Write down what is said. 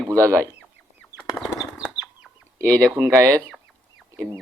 বোঝা যায়। এই দেখুন গায়েস।